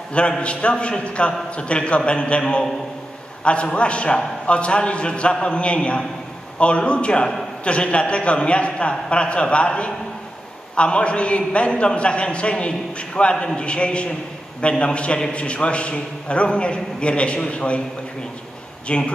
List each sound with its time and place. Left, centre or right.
0.4 s a man's voice: left
18.9 s a man's voice: left